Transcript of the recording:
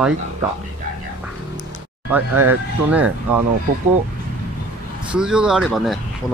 参った。はい、ここ、通常であればね、この